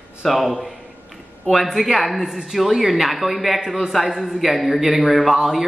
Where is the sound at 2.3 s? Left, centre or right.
Centre.